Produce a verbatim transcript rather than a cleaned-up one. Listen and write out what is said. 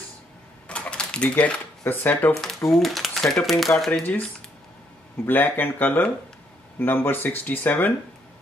We get a set of two setup ink cartridges, black and color, number sixty-seven.